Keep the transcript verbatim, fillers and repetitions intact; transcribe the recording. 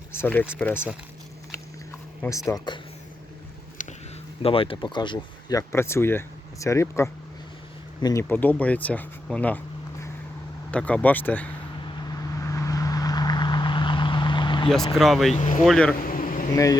З Аліекспреса. Ось так. Давайте покажу, як працює ця рибка. Мені подобається. Вона така, бачите, яскравий колір в неї.